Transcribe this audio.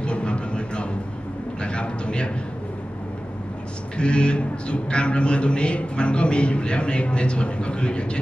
คนมาประเมินเรา นะครับ ตรงเนี้ย คือสุการประเมินตรงนี้มันก็มีอยู่แล้วในส่วนหนึ่งก็คืออย่างเช่น